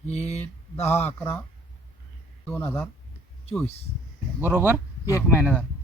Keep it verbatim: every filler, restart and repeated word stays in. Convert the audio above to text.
हे दहा अकरा दोन हजार चोवीस. बरोबर एक महिना झाला.